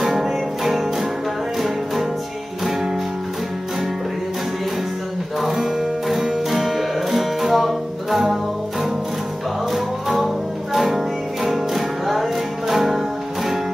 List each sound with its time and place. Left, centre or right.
0.0 s music: centre
5.5 s music: centre
9.7 s music: centre